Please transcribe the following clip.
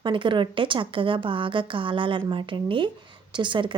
మనకి రొట్టె చక్కగా బాగా కాలాలన్నమాట అండి. చూసారు.